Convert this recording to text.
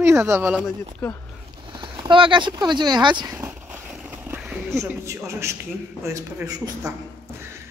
I zadowolone dziecko. Uwaga, szybko będziemy jechać. Już robić orzeszki, bo jest prawie 6.